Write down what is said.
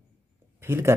Feel कर।